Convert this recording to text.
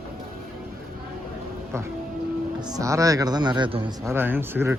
சாராய கடை தான் நிறையா தோணும். சாராயம், சிகரெட்.